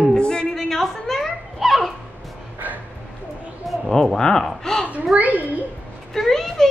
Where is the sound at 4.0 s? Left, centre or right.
Left.